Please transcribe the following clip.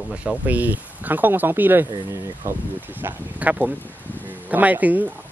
มา2 ปี ขังคอกมา2 ปีเลย เออนี่เขาอยู่ที่สระนี่ ครับผม ทำไมถึง